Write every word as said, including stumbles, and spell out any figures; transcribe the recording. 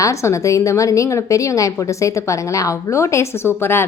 யார் சொன்னது? இந்த மாதிரி நீங்களும் பெரிய வெங்காயம் போட்டு சேர்த்து பாருங்களேன், அவ்வளோ டேஸ்ட் சூப்பராக.